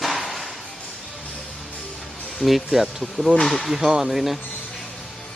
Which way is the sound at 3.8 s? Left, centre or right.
Centre.